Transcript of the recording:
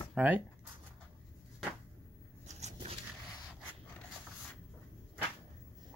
Right?